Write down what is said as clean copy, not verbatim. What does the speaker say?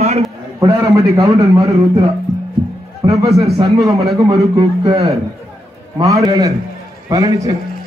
மாடு பிடாரம்பட்டி கவுண்டன் மாடு ருத்ரா. ப்ரொஃபசர் சண்முகம் வழங்கும் ஒரு குக்கர். மாடு பழனிசாமி.